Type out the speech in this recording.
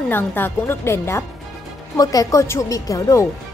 Nàng ta cũng được đền đáp. Một cái cột trụ bị kéo đổ.